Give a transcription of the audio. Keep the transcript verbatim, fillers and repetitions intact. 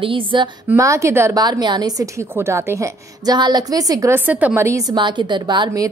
मरीज मां के दरबार में आने से ठीक हो जाते हैं। जहां लकवे से ग्रसित मरीज मां के दरबार में।